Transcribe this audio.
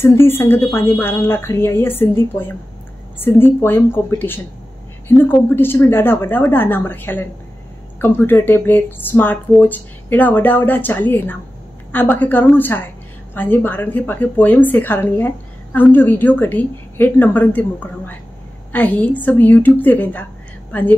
سنڌي سنگت پنهنجي ٻارن لاء کڻي آئي آهي سنڌي poem, Sindhi poem competition. هن ڪامپيٽيشن ۾ ڏاڍا وڏا وڏا انعام رکيل آهن. Computer, tablet, smart watch اهڙا وڏا وڏا 40 انعام. ۽ پاڻ کي ڪرڻو ڇا آهي؟ پنهنجي ٻارن کي پاڻ کي پوئم سيکارڻي آهي ۽ ان جو ويڊيو ڪڍي هيٺ نمبرن تي موڪلڻو آهي ۽ هي سڀ يوٽيوب تي ويندا. پنهنجي.